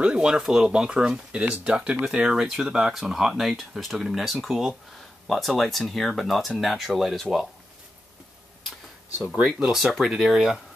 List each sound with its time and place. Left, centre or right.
0.0 s speech: centre
9.2 s speech: centre